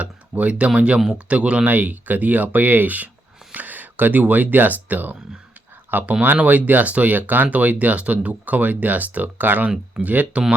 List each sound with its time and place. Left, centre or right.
0.0 s a sound: right
0.8 s speech: right
1.7 s speech: right